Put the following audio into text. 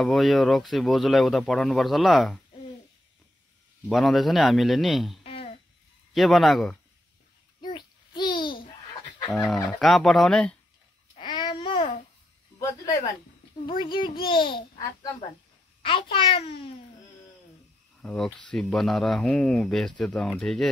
अब यो रक्सी बोजूलाई उता पठाउनु पर्छ ल। बनाउँदैछ नि हामीले नि। के बनाएको? कहाँ पठाउने? रक्सी बना रहा हूँ, बेच देता हूँ, ठीक है।